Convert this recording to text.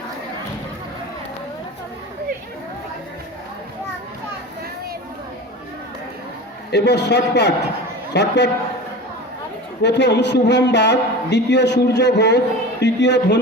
এরপর shot put. Shot put প্রথম Shubham bug, দ্বিতীয় সূর্য ঘোষ, তৃতীয়।